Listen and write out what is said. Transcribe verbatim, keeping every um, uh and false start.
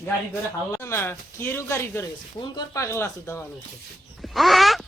গাড়ি করে হাল্লা না, কেরু গাড়ি করে গেছে, কোন কর পাগলা সুদা মানুষ।